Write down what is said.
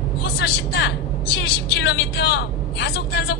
호설 식당 70km 야속 단속.